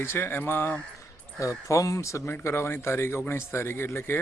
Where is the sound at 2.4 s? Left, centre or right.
Left.